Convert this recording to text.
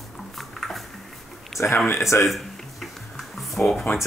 So how many? So 4 points.